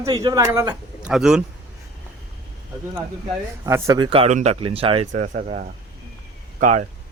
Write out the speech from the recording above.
हिशोब लागला ना. अजून? अजून काय रे? आज सगळी काढून टाकली शाळेचा सगळा काळ.